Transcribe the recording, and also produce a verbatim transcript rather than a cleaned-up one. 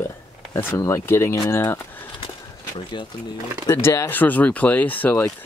That's from like getting in and out. Break out the needle. The dash was replaced, so like.